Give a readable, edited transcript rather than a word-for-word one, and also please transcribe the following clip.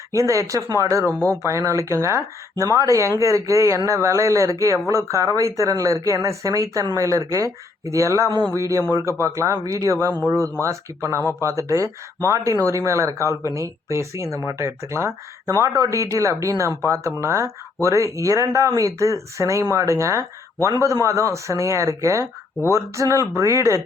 இந்த ஹெச்எஃப் மாடு ரொம்பவும் பயனளிக்குங்க. இந்த மாடு எங்கே இருக்குது, என்ன விலையில இருக்குது, எவ்வளோ கறவை திறனில் இருக்குது, என்ன சினைத்தன்மையில் இருக்குது, இது எல்லாமும் வீடியோ முழுக்க பார்க்கலாம். வீடியோவை முழுவதுமாக ஸ்கிப் பண்ணாமல் பார்த்துட்டு மாட்டின் உரிமையாளரை கால் பண்ணி பேசி இந்த மாட்டை எடுத்துக்கலாம். இந்த மாட்டோட டீட்டெயில் அப்படின்னு நம்ம பார்த்தோம்னா, ஒரு இரண்டாம் ஈத்து சினை மாடுங்க. 9 மாதம் சினையாக இருக்குது. Original breed.